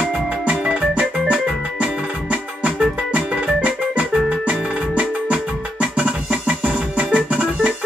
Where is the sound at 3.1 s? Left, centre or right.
Right.